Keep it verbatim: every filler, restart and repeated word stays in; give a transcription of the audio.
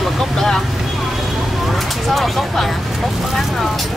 Bà Cúc được không? Số bà Cúc à, Cúc có bán ngon.